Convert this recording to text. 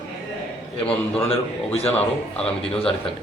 এমন ধরনের অভিযান আরও আগামী দিনেও জারি থাকবে।